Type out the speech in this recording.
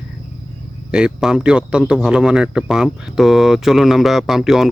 এই পাম্পটি অত্যন্ত ভালো মানের একটা পাম্প। তো চলুন আমরা পাম্পটি অন।